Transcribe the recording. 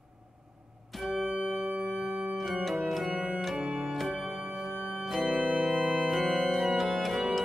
(no speech)